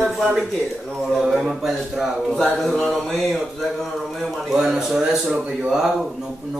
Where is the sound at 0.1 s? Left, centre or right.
Centre.